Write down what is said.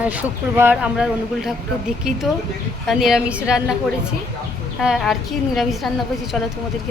শুক্রবার আমরা অনুকূল ঠাকুরের দীক্ষিত নিরামিষ রান্না করেছি। হ্যাঁ, আর কি নিরামিষ রান্না করেছি চলো তোমাদেরকে।